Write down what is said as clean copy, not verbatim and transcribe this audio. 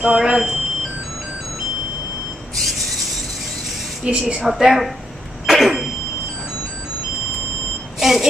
Restaurant. This is hotel. And